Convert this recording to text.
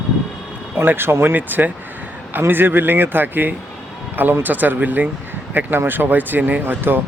অনেক সময় নিচ্ছে। আমি যে বিল্ডিংয়ে থাকি, আলম চাচার বিল্ডিং, এক নামে সবাই চেনে হয়তো।